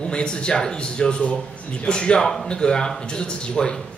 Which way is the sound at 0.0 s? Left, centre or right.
Left.